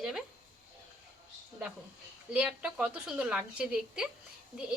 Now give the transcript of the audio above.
যাবে। দেখো লেয়ারটা কত সুন্দর লাগছে দেখতে। দিয়ে।